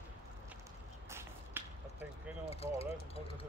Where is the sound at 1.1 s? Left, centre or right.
Centre.